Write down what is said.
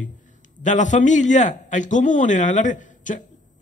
Dalla famiglia al comune, cioè.